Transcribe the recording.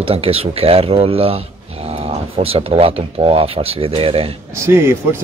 Anche su Carroll, forse ha provato un po' a farsi vedere. Sì, forse.